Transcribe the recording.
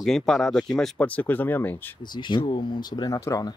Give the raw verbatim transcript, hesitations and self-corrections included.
Alguém parado aqui, mas pode ser coisa da minha mente. Hum? Existe o mundo sobrenatural, né?